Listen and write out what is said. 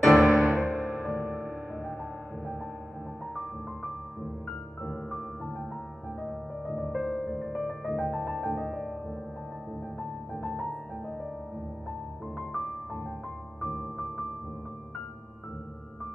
(no speech)